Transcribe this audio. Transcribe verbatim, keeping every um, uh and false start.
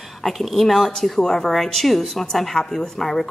I can email it to whoever I choose once I'm happy with my recording.